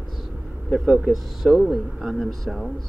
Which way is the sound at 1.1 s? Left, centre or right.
Centre.